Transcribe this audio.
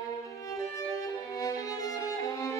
(no speech)